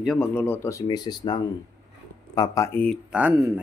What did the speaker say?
Magluluto si Mrs. ng papaitan.